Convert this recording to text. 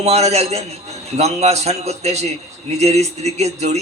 মহারাজ একদিন গঙ্গা স্নান করতে এসে নিজের স্ত্রীকে জড়িয়ে।